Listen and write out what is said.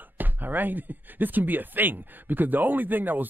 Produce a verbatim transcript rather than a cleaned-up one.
All right? This can be a thing because the only thing that will